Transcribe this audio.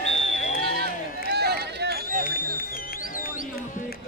और यहाँ पे।